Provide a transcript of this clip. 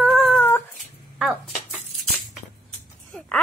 Oh.